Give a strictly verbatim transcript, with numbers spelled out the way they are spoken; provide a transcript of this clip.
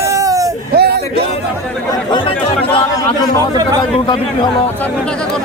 আটান্ন হাজার টাকায় গরুটা বিক্রি হলো।